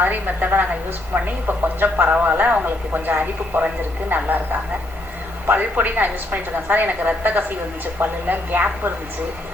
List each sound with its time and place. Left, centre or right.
0.0 s a woman's voice: right
5.5 s a woman's voice: right